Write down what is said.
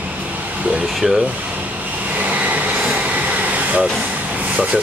To ensure successful.